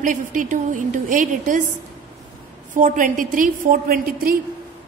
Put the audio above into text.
52 into 8, it is 423. 423.